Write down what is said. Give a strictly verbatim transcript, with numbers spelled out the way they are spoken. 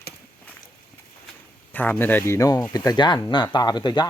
ถามไม่ได้ดีเนาะเป็นตาย่านหน้าตาเป็นตาย่าน.